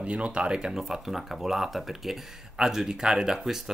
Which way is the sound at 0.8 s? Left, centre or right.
Centre.